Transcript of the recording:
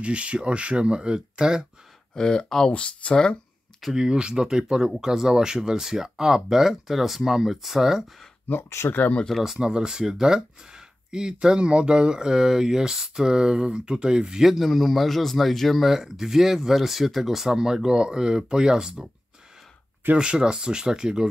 38T Aus C, czyli już do tej pory ukazała się wersja AB, teraz mamy C, no czekamy teraz na wersję D. I ten model jest tutaj w jednym numerze, znajdziemy dwie wersje tego samego pojazdu. Pierwszy raz coś takiego.